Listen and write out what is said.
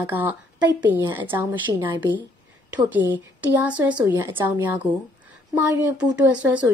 ကပိတ်ပင်ရန်အကြောင်းမရှိနိုင်ပေ။ထို့ပြင်တရားစွဲဆိုရန်အကြောင်းများကိုမှားယွင်းပူးတွဲစွဲဆို